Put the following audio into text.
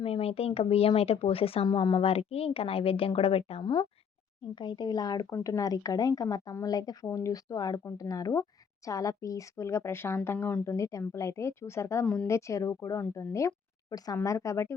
మేమైతే ఇంకా బియ్యం అయితే పోసేసాము అమ్మవారికి. ఇంకా నైవేద్యం కూడా పెట్టాము. ఇంకా అయితే వీళ్ళు ఆడుకుంటున్నారు ఇక్కడ. ఇంకా మా తమ్ముళ్ళు అయితే ఫోన్ చూస్తూ ఆడుకుంటున్నారు. చాలా పీస్ఫుల్గా ప్రశాంతంగా ఉంటుంది టెంపుల్ అయితే. చూసారు కదా, ముందే చెరువు కూడా ఉంటుంది. ఇప్పుడు సమ్మర్ కాబట్టి.